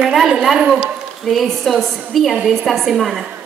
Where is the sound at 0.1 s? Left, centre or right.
Centre.